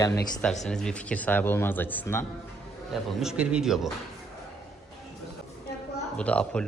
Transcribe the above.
Gelmek isterseniz bir fikir sahibi olmanız açısından yapılmış bir video bu. Bu da Apollo.